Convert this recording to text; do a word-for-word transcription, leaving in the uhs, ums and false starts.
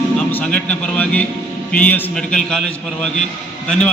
ನಮ್ಮ ಸಂಘಟನೆ ಪರವಾಗಿ, P S medical college ಪರವಾಗಿ ಧನ್ಯವಾದ.